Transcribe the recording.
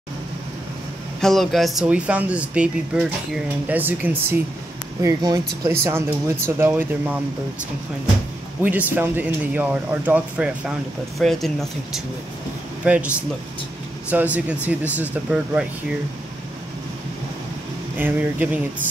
Hello guys, so we found this baby bird here, and as you can see, we are going to place it on the wood so that way their mom birds can find it. We just found it in the yard. Our dog Freya found it, but Freya did nothing to it. Freya just looked. So as you can see, this is the bird right here, and we are giving it